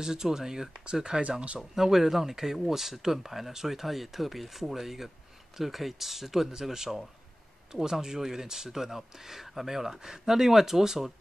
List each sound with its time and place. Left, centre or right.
0.0 s speech: centre
1.0 s speech: right
1.6 s speech: centre